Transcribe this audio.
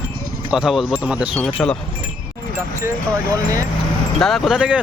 কথা বলবো তোমাদের সঙ্গে, চলো। যাচ্ছে সবাই জল নিয়ে। দাদা কোথা থেকে?